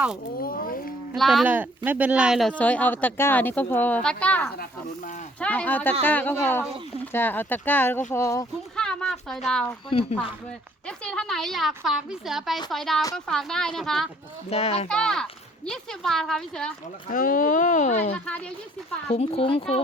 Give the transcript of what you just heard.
ไม่เป็นไรไม่เป็นไรหรอกซอยเอาตะกร้านี่ก็พอ ตะกร้า สนับสนุนมา ใช่ เอาตะกร้าก็พอจ้าเอาตะกร้าก็พอ คุ้มค่ามากสอยดาวก็จะฝากเลย FC ท่านไหนอยากฝากพี่เสือไปสอยดาวก็ฝากได้นะคะ จ้า ตะกร้า20 บาทค่ะพี่เสือ โอ้ ใช่ราคาเดียว20 บาท คุ้มคุ้มคุ้ม